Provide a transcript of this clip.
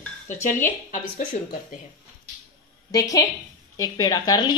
तो चलिए अब इसको शुरू करते हैं। देखें, एक पेड़ा कर लिया।